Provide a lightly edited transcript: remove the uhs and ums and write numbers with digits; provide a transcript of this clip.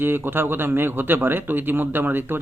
যে কোথাও কোথাও মেঘ হতে পারে। তো ইতিমধ্যে আমরা দেখতে পাচ্ছি।